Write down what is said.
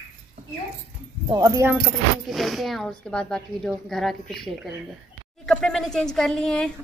तो अभी हम कपड़े चेंज के चलते हैं और उसके बाद बाकी वीडियो घर आके फिर शेयर करेंगे। कपड़े मैंने चेंज कर लिए हैं।